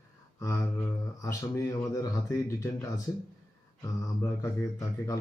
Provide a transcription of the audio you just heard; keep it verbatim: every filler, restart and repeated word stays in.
আর আসামি আমাদের হাতেই ডিটেন্ট আছে। আহ, আমরা কাকে তাকে কাল।